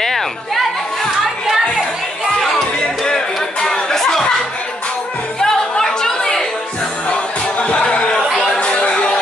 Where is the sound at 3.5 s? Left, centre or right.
Left.